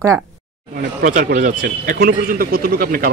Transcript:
মানে প্রচার করে যাচ্ছেন, এখনো পর্যন্ত কতটুকু আপনি?